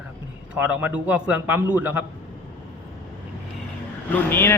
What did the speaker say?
ครับถอดออกมาดูก็เฟืองปั๊มรูดแล้วครับ รุ่นนี้นะ